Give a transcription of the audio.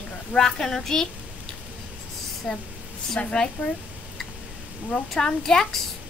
Rock Energy, Seviper, Rotom Dex.